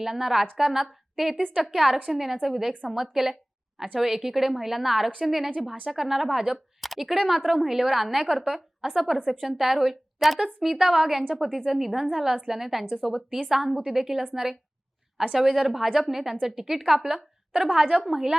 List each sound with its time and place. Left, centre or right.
0.0 s a woman's voice: centre
15.3 s a woman's voice: centre